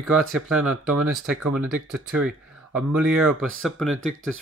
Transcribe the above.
Gratia plena, Dominus tecum, benedicta tu in mulieribus, et benedictus